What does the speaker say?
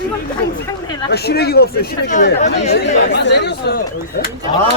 아, 시래기가 없어요. 시래기 왜? 내렸어요. 아.